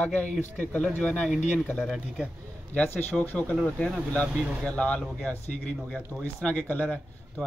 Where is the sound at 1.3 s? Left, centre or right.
Centre.